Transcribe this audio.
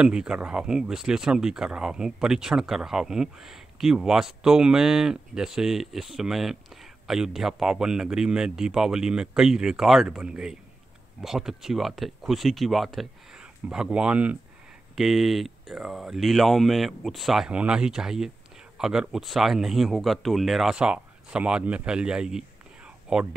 भी कर रहा हूँ, विश्लेषण भी कर रहा हूँ, परीक्षण कर रहा हूँ कि वास्तव में जैसे इस समय अयोध्या पावन नगरी में दीपावली में कई रिकॉर्ड बन गए। बहुत अच्छी बात है, खुशी की बात है। भगवान के लीलाओं में उत्साह होना ही चाहिए। अगर उत्साह नहीं होगा तो निराशा समाज में फैल जाएगी और।